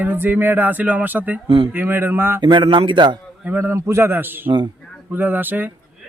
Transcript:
যে মেয়েটা আছিল আমার সাথে, এই মেয়েটার মা। এই মেয়েটার নাম কিতা? এই মেয়েটার নাম পূজা দাস। পূজা দাসে।